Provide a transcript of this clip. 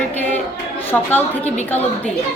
সকাল থেকে বিকাল অবধি।